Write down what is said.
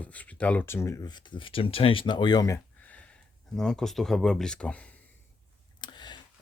W szpitalu, w czym część na Ojomie. No, Kostucha była blisko.